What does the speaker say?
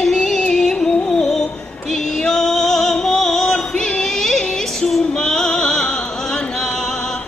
Μου η όμορφη σου μάνα.